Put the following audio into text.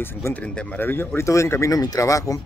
Se encuentren de maravilla. Ahorita voy en camino a mi trabajo.